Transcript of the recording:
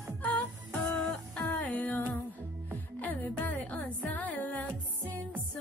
Oh, I know. Everybody on this island seems so.